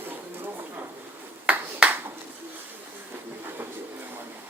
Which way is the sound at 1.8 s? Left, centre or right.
Centre.